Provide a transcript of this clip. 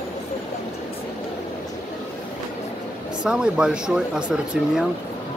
Самый большой ассортимент.